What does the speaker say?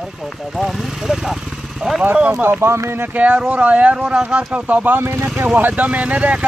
غر کو تبا مې نه کې رورا غر کو تبا مې نه کې، واده مې نه.